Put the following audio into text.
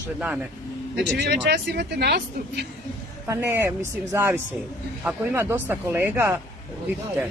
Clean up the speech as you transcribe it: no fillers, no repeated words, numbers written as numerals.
Dane. Znači vi večeras imate nastup? Pa ne, mislim, zavisi. Ako ima dosta kolega, vidite.